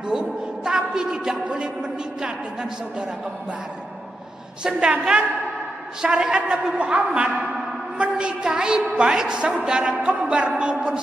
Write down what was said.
Tapi tidak boleh menikah dengan saudara kembar. Sedangkan syariat Nabi Muhammad menikahi baik saudara kembar maupun.